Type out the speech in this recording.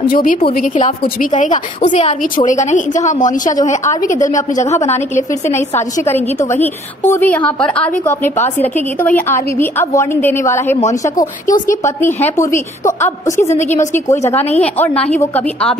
जो भी पूर्वी के खिलाफ कुछ भी कहेगा उसे आरवी छोड़ेगा नहीं। जहां मोनिशा जो है आरवी के दिल में अपनी जगह बनाने के लिए फिर से नई साजिशें करेंगी, तो वहीं पूर्वी यहाँ पर आरवी को अपने पास ही रखेगी। तो वहीं आरवी भी अब वार्निंग देने वाला है मोनिशा को कि उसकी पत्नी है पूर्वी, तो अब उसकी जिंदगी में उसकी कोई जगह नहीं है और ना ही वो कभी आ।